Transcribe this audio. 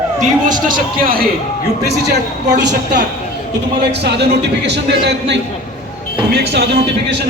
ती गोष्ट शक्य आहे. युपीएससीचे वाढू शकतात, तर तुम्हाला एक साधं नोटिफिकेशन देता येत नाही. तुम्ही एक साधं नोटिफिकेशन.